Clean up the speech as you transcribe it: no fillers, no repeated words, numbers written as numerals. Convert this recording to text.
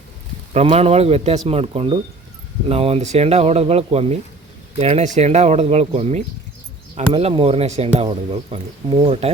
ಪ್ರಮಾಣ ಒಳಗೆ ವ್ಯತ್ಯಾಸ ಮಾಡಿಕೊಂಡು ನಾವು ಒಂದು ಶೇಂಡಾ ಹೊಡೆದ ಬಳಿಕ ಒಮ್ಮೆ, ಎರಡನೇ ಶೇಂಡಾ ಹೊಡೆದ ಬಳಿಕ ಒಮ್ಮೆ, ಆಮೇಲೆ ಮೂರನೇ ಶೇಂಡಾ ಹೊಡೆದ ಬಳಿಕ ಒಮ್ಮೆ, 3 ಟೈಮ್.